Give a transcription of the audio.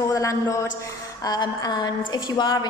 The landlord, and if you are